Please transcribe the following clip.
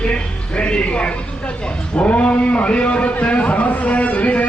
வேண்டிங்க. ஓம் அழியோபத்த சமஸ்த துரித.